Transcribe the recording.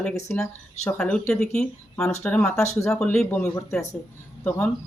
গেছি না, সকালে উঠতে দেখি মানুষটারে মাথা সোজা করলেই বমি করতে আছে। তখন।